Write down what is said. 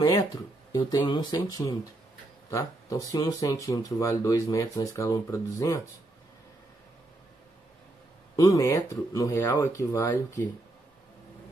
Metro, eu tenho 1 centímetro, tá? Então, se 1 centímetro vale 2 metros na escala 1 para 200, 1 metro no real equivale o quê?